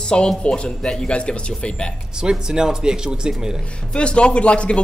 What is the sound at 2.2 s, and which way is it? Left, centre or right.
Speech, centre.